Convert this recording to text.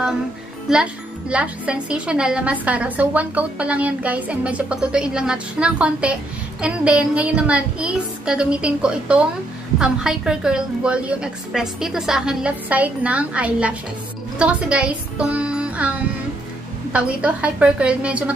Lash Sensational na mascara. So, one coat pa lang yan guys, and medyo patutuin lang natin siya ng konti. And then, ngayon naman is gagamitin ko itong Hypercurl Volume Express dito sa akin left side ng eyelashes. Ito kasi guys, itong tawag ito, Hypercurl, medyo